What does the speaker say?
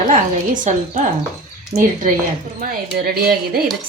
ಹಂಗಾಗಿ ಸ್ವಲ್ಪ ನೀರು ಡ್ರೈ ಆಗಿ ಕುರ್ಮ ಇದು ರೆಡಿಯಾಗಿದೆ. ಇದಕ್ಕೆ.